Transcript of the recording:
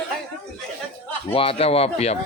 ว่าแต่ว่าเปรียบ